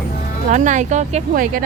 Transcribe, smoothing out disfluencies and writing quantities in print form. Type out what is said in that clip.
ร้อนในก็เก๊กฮวยก็ได้